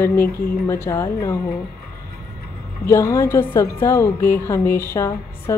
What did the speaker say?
करने की मजाल ना हो। यहाँ जो सब्ज़ा उगे हमेशा।